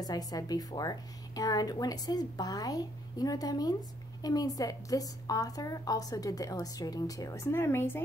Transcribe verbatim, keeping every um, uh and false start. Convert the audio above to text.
As I said before. And when it says by, you know what that means? It means that this author also did the illustrating too. Isn't that amazing?